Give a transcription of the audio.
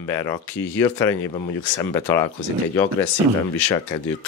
Ember, aki hirtelenjében mondjuk szembe találkozik egy agresszíven viselkedő